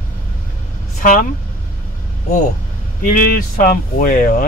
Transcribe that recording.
3, 5, 1, 3, 5예요.